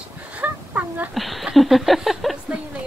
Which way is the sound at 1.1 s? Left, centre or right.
Centre.